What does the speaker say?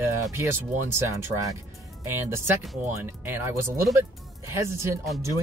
PS1 soundtrack and the second one, and I was a little bit hesitant on doing